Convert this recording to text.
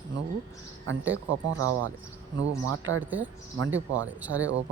నువ్వు అంటే కోపం రావాలి. నువ్వు మాట్లాడితే మండిపోవాలి. సరే, ఓ.